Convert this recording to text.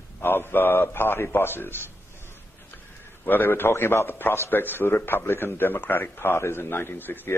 Of party bosses, where they were talking about the prospects for the Republican Democratic parties in 1968.